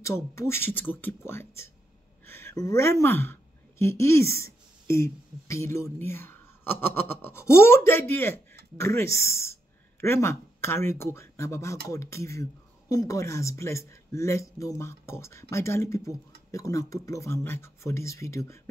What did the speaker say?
Talk bullshit go keep quiet. Rema, he is a billionaire. Who dey there? Grace. Rema, carry go. Now Baba God give you. Whom God has blessed, let no man curse. My darling people, make una put love and like for this video.